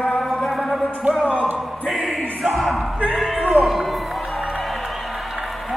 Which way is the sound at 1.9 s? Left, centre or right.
Centre.